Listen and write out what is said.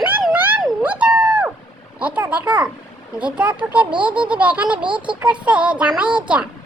আমার নাম মিতু। এই তো দেখো, জিতু আপুকে বিয়ে দিয়ে দিবে, এখানে বিয়ে ঠিক করছে জামাই এটা।